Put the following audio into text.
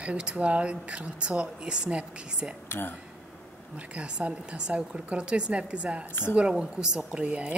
Waxay igu tiri, "Waa Koronto Snapkiisa." Markaasaan intaan saa kuri, "Koronto Snapkiisa sigura waan kuu soo qorayaa."